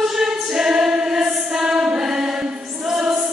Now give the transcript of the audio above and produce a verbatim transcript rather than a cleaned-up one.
Życie testament.